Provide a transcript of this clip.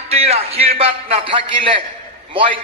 আশীৰ্বাদ নাথাকিলে মই।